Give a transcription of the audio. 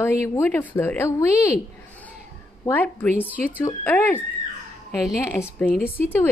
He would have floated away. What brings you to Earth? Alien explained the situation.